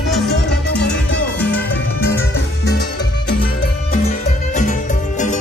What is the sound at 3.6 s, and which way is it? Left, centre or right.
Music, left.